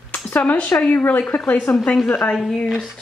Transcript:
So I'm going to show you really quickly some things that I used.